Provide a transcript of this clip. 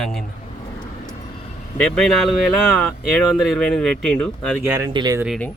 74,728 పెట్టిండు, అది గ్యారంటీ లేదు రీడింగ్.